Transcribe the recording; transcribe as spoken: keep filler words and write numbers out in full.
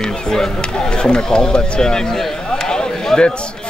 For, uh, from Nepal, but um, that.